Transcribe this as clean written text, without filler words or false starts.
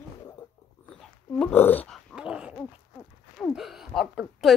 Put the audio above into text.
I can taste.